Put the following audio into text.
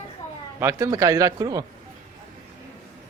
Baktın mı kaydırak kuru mu?